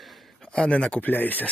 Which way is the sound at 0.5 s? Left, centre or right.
Left.